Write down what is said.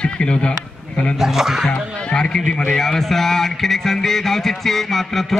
केलं होतं फलंदाजांना त्याच्या कारकिर्दीमध्ये. यावेळेस आणखीन एक संधी धावचीतची, मात्र.